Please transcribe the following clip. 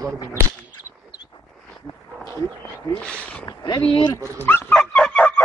Rewir.